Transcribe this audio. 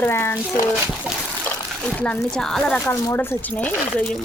Vans, ఇట్లా అన్ని చాలా రకాల మోడల్స్ వచ్చినాయి. ఇగో.